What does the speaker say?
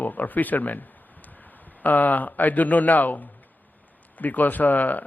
Are fishermen. I don't know now because